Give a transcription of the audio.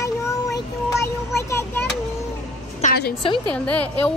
Tá, gente, se eu entender, eu